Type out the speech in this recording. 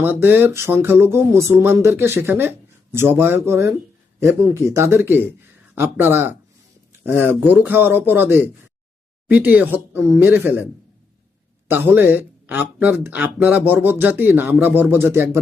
আমাদের সংখ্যালঘু মুসলমানদেরকে সেখানে জবাই করেন এবং কি তাদেরকে আপনারা গরু খাওয়ার অপরাধে পিটিয়ে মেরে ফেলেন। তাহলে আপনারা বর্বর জাতি না আমরা বর্বর জাতি? একবার।